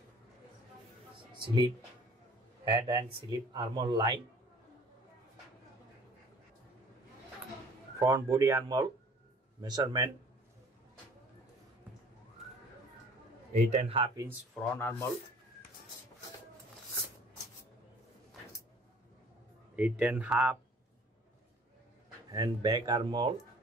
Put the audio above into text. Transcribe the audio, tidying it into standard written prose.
Sleeve head and sleeve armhole line, front body armhole measurement 8.5 inch front armhole, 8.5 and back armhole.